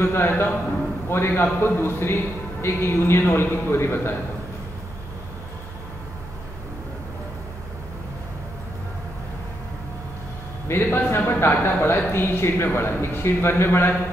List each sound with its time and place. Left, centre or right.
0.0 s a man's voice: left
10.7 s a man's voice: left